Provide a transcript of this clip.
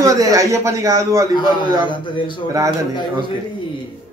అది అయ్యే పని కాదు, వాళ్ళు ఇవ్వరు. అదంతా తెలుసు. రాదని. I was very.